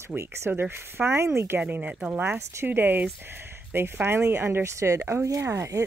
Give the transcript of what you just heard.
Week. So they're finally getting it. The last 2 days, they finally understood, oh yeah, it